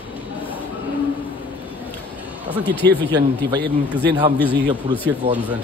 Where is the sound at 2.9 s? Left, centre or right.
Right.